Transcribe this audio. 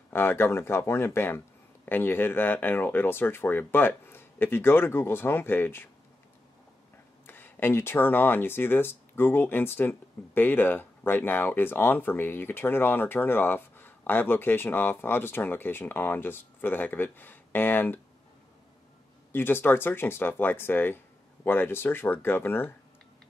Governor of California, bam. And you hit that and it'll search for you. But if you go to Google's homepage and you turn on, you see this? Google Instant Beta right now is on for me. You can turn it on or turn it off. I have location off. I'll just turn location on just for the heck of it. And you just start searching stuff like, say, what I just searched for, Governor.